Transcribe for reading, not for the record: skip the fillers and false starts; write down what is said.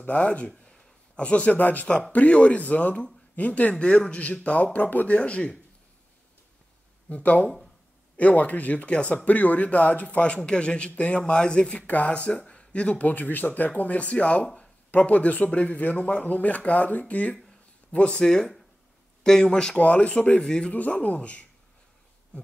A sociedade está priorizando entender o digital para poder agir. Então, eu acredito que essa prioridade faz com que a gente tenha mais eficácia e, do ponto de vista até comercial, para poder sobreviver num mercado em que você tem uma escola e sobrevive dos alunos.